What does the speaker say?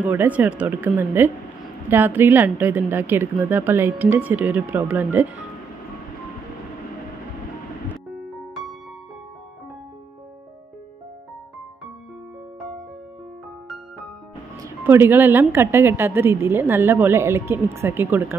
കൂടെ ചേർത്ത് കൊടുക്കുന്നുണ്ട്. രാത്രിയിലാണ് കേട്ടോ ഇത് ഉണ്ടാക്കിയെടുക്കുന്നത്. അപ്പോൾ ലൈറ്റിന്റെ ചെറിയൊരു പ്രോബ്ലം ഉണ്ട്. പൊടികളെല്ലാം കട്ട കെട്ടാത്ത രീതിയിൽ നല്ലപോലെ ഇളക്കി മിക്സാക്കി കൊടുക്കണം.